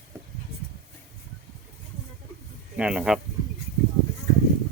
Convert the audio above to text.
นั่นนะครับ